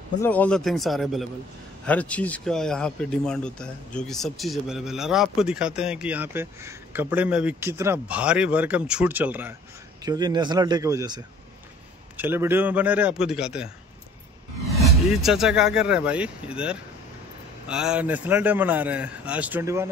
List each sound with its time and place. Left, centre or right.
0.2 s a man's voice: centre
14.8 s a man's voice: centre